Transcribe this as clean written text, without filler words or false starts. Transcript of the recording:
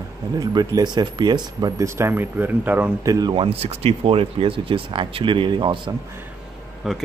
A little bit less FPS, but this time it went around till 164 FPS, which is actually really awesome.